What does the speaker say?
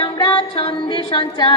আমরা ছন্দে সঞ্চার।